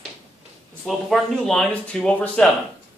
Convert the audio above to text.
The slope of our new line is 2 over 7.